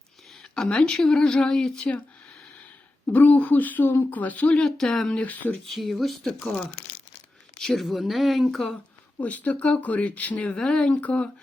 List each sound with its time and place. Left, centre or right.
0.5 s speech: centre
3.1 s speech: left
4.5 s speech: centre
5.2 s speech: left
5.6 s speech: centre
7.8 s speech: centre
9.2 s speech: left